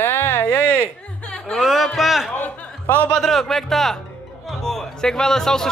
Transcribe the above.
É, e aí? Opa! Fala, patrão, como é que tá? Uma boa. Você que vai lançar o